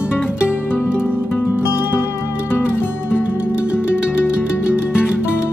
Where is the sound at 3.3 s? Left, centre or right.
Right.